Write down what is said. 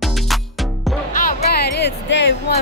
All right, it's day one.